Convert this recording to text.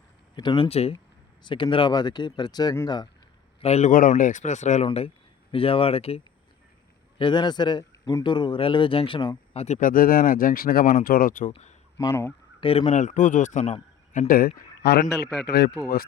ఇటు నుంచి సికింద్రాబాద్కి ప్రత్యేకంగా రైళ్ళు కూడా ఉన్నాయి, ఎక్స్ప్రెస్ రైలు ఉన్నాయి. విజయవాడకి ఏదైనా సరే గుంటూరు రైల్వే జంక్షన్ అతి పెద్దదైన జంక్షన్గా మనం చూడవచ్చు. మనం టెర్మినల్ 2 చూస్తున్నాం. అంటే అరండల్పేట వైపు.